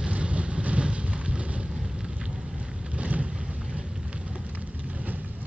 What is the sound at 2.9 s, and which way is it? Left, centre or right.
Boat, right.